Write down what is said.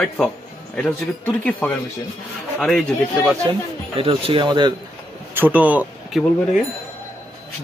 White fog, এটা হচ্ছে কি তুর্কি ফগার মেশিন। আর এই যে দেখতে পাচ্ছেন, এটা হচ্ছে কি আমাদের ছোট, কি বলবো এটাকে,